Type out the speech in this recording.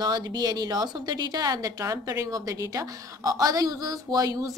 not be any loss of the data and the tampering of the data. Other users who are using.